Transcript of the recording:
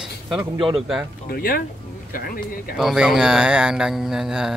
Sao nó không vô được ta? Được chứ. Cản đi, cản. Công viên Hải An đang.